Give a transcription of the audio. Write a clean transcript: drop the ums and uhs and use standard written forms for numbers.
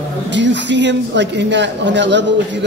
Do you see him like on that level with you guys?